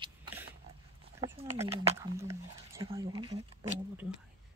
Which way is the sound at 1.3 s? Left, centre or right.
Centre.